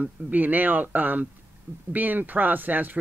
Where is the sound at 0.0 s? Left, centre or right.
Right.